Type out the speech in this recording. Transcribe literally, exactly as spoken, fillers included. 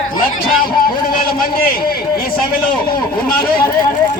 లక్ష మూడు వేల మంది ఈ సభలో ఉన్నారు.